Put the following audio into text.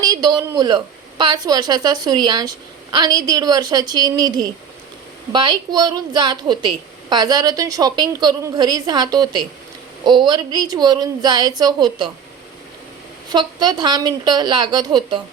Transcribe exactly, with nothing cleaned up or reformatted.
आणि दोन मुलं, पाच वर्षाचा सूर्यांश आणि दीड वर्षाची निधी बाईकवरून जात होते. बाजारातून शॉपिंग करून घरी जात होते. ओव्हरब्रिजवरून जायचं होतं. फक्त दहा मिनिटं लागत होतं.